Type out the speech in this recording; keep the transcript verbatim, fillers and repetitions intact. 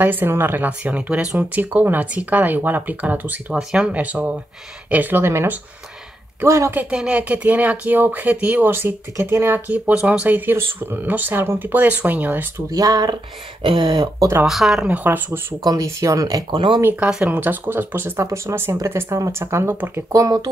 En una relación y tú eres un chico, una chica, da igual, aplicar a tu situación, eso es lo de menos. Bueno, que tiene, que tiene aquí objetivos y que tiene aquí, pues vamos a decir, su, no sé, algún tipo de sueño de estudiar eh, o trabajar, mejorar su, su condición económica, hacer muchas cosas, pues esta persona siempre te está machacando porque como tú